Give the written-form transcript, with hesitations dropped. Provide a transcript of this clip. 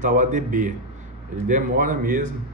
O ADB. Ele demora mesmo.